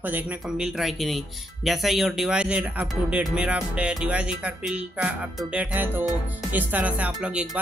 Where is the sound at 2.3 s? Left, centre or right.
Right.